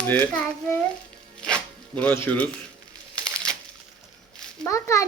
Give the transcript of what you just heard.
Şimdi bunu açıyoruz. Bak.